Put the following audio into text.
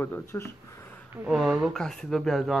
Hoćeš. Lukas je dobio dva.